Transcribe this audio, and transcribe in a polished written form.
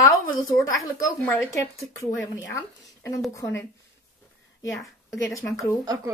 Maar dat hoort eigenlijk ook. Maar ik heb de kroel helemaal niet aan. En dan doe ik gewoon in. Ja, oké, dat is mijn kroel.